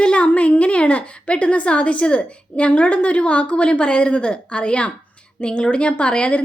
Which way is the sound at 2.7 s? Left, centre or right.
Left.